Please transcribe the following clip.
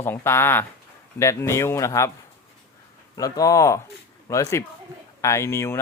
2 ตาแดดนิวนะครับ แล้วก็110 i new.